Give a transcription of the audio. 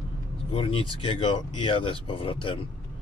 Z Górnickiego i jadę z powrotem.